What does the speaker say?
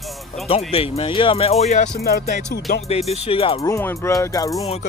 Dunk Day, man. Yeah, man. Oh, yeah, that's another thing, too. Dunk Day this year got ruined, bro. It got ruined.